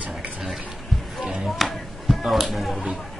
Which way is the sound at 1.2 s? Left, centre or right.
Centre.